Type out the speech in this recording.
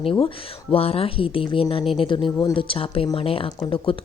ನೀವು ವಾರಾಹಿ ದೇವಿಯನ್ನು ನೆನೆದು ನೀವು ಒಂದು ಚಾಪೆ ಮಣೆ ಹಾಕ್ಕೊಂಡು.